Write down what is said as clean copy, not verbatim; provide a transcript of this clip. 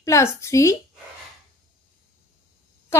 plus 3।